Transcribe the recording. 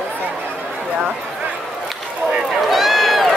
Yeah. There you go.